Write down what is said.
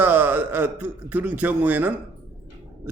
들은 경우에는.